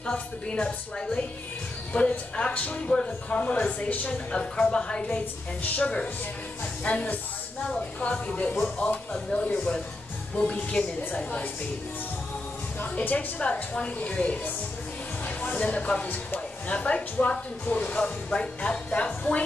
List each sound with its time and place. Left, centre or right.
0.0 s speech: left
1.9 s speech: left
2.9 s speech: centre
5.6 s speech: left
12.8 s speech: left
15.2 s music: left
15.6 s speech: left